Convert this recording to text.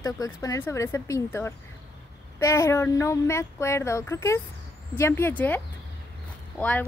Tocó exponer sobre ese pintor, pero no me acuerdo. Creo que es Jean Piaget o algo.